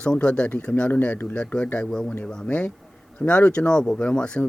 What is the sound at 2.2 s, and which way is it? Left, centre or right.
Speech, centre.